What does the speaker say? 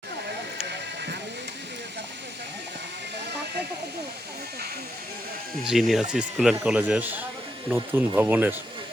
Genius school and কলেজের নতুন ভবনের।